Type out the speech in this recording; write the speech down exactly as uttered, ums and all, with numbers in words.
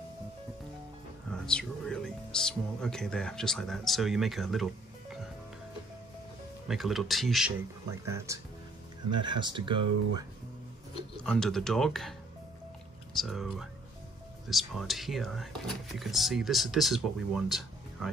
Uh, it's really small. Okay, there, just like that. So you make a little, make a little T shape like that, and that has to go under the dog. So this part here, if you, if you can see, this is, this is what we want.